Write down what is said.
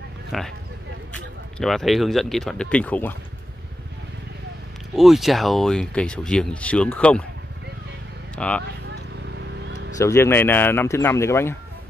Này. Các bác thấy hướng dẫn kỹ thuật được kinh khủng không? Ui chào ơi, cây sầu riêng sướng không? Đó. Sầu riêng này là năm thứ 5 rồi các bác nhé.